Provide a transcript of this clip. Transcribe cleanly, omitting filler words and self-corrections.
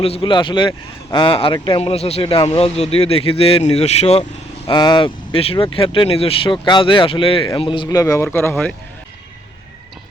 অ্যাম্বুলেন্সগুলো আসলে আরেকটা অ্যাম্বুলেন্স আছে, এটা আমরা যদিও দেখি যে নিজস্ব বেশিরভাগ ক্ষেত্রে নিজস্ব কাজে আসলে অ্যাম্বুলেন্সগুলো ব্যবহার করা হয়।